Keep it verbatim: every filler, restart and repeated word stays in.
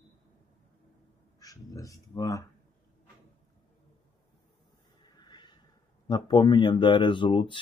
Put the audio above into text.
šezdeset dva. Napominjem da je rezolucija